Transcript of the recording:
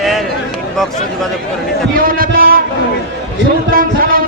ইনবক্সে যোগাযোগ করে নিতে। প্রিয় নেতা সুলতান।